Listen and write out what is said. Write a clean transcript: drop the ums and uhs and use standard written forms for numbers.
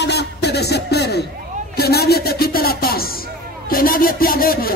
Nada te desespere, que nadie te quite la paz, que nadie te agobie.